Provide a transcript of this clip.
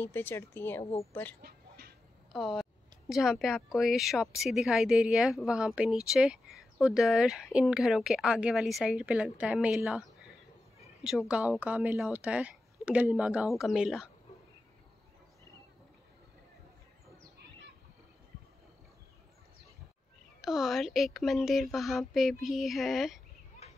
पे चढ़ती हैं वो ऊपर। और जहाँ पे आपको ये शॉप सी दिखाई दे रही है वहाँ पे नीचे उधर इन घरों के आगे वाली साइड पे लगता है मेला, जो गांव का मेला होता है, गलमा गांव का मेला। और एक मंदिर वहाँ पे भी है।